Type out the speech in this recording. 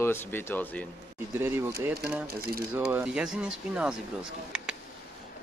We subiet wel zien. Die Dreddy wilt eten, hè. Dan zie je zo. Die jij zin in spinazie, broski.